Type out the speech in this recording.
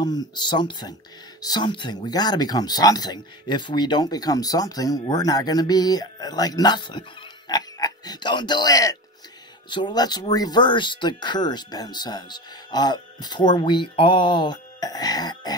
Something. Something. We got to become something. If we don't become something, we're not going to be like nothing. Don't do it. So let's reverse the curse, Ben says. For we all